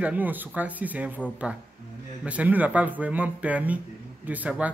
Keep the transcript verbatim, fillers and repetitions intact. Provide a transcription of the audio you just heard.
Là, nous, on saura si c'est un vrai ou pas. Mais ça ne nous a pas vraiment permis de savoir.